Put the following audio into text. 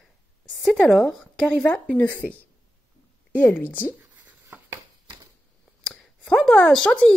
C'est alors qu'arriva une fée. Et elle lui dit: Framboise, chantilly,